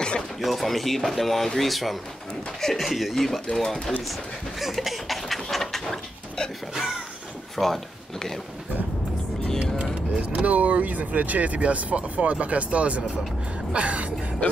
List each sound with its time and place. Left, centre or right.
0.4 s speech: centre
4.6 s a sound: centre
7.5 s speech: centre
10.1 s speech: right
14.4 s speech: left